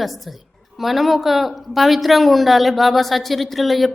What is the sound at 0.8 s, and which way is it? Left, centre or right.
A woman's voice, centre.